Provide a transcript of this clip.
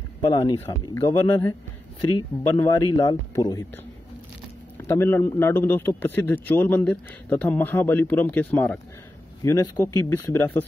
Palaniswami. Governor हैं श्री बनवारी लाल पुरोहित। तमिलनाडु में दोस्तों प्रसिद्ध चोल मंदिर तथा महाबलीपुरम के स्मारक यूनेस्को की विश्व विरासत